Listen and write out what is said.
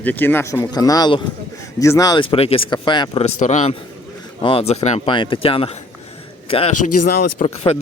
Завдяки нашому каналу дізнались про якесь кафе, про ресторан. От, зокрема, пані Тетяна каже, що дізналась про кафе.